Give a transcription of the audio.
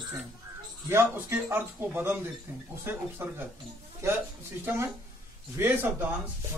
हैं या उसके अर्थ को बदल देते हैं, उसे उपसर्ग कहते हैं। क्या सिस्टम है? वे शब्दांश।